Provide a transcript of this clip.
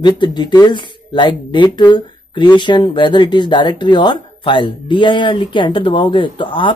With details like date creation, whether it is directory और file. DIR लिख के enter दबाओगे तो आप।